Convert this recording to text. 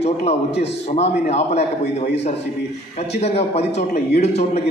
చోట్ల వచ్చే సునామీని ఆపలేకపోయింది వైఎస్ఆర్సీపీ. ఖచ్చితంగా 10 చోట్ల 7 చోట్ల.